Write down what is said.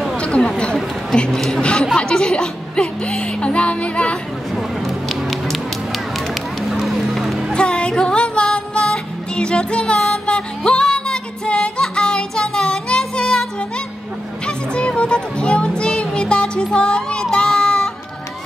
조금만 더. 네, 봐주세요. 네, 감사합니다. 달콤한 맘마, 디저트 맘마, 원하게 되고 알잖아. 안녕하세요. 저는 타시질보다 더 귀여운 찌입니다. 죄송합니다.